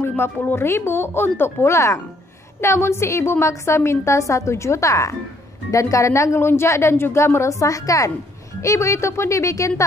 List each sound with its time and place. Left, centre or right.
0.2 s a woman's voice: left